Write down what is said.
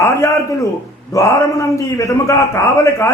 కార్యార్థులు ద్వారమునందు ఈ విధముగా కావలి.